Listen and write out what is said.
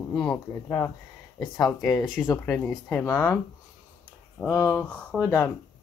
მოკლედ რა, ეს ცალკე შიზოფრენიის თემაა. ხო და.